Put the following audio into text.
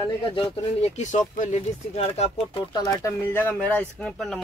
आने का जरूरत नहीं, एक ही शॉप पे लेडीज सिंगार का आपको टोटल आइटम मिल जाएगा। मेरा स्क्रीन पर।